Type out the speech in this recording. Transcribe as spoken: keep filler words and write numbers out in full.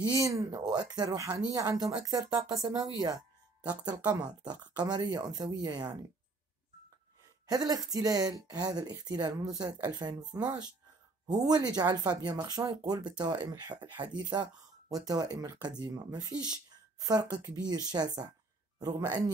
وأكثر روحانية عندهم أكثر طاقة سماوية، طاقة القمر، طاقة قمرية أنثوية يعني. هذا الاختلال هذا الاختلال منذ سنة ألفين واثناش هو اللي جعل فابيان مارشون يقول بالتوائم الحديثة والتوائم القديمة ما فيش فرق كبير شاسع، رغم أني.